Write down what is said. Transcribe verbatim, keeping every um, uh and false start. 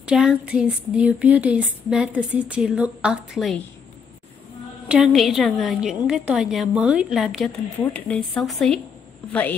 Trang thinks new buildings make the city look ugly. Trang nghĩ rằng à, những cái tòa nhà mới làm cho thành phố trở nên xấu xí. Vậy.